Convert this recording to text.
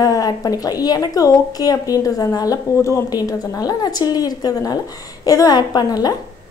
Add பண்ணிக்கலாம். எனக்கு okay அப்படின்றதுனால, போதும் அப்படின்றதுனால நான் சில்லி இருக்கிறதுனால எதுவும் ஆட் பண்ணலை.